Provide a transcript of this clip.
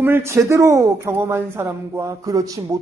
제대로 경험한 사람과 그렇지